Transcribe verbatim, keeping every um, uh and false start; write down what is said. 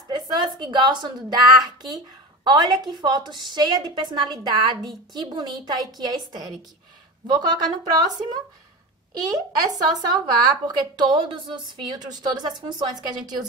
Pessoas que gostam do dark, olha que foto cheia de personalidade, que bonita e que aesthetic. Vou colocar no próximo e é só salvar, porque todos os filtros, todas as funções que a gente usa.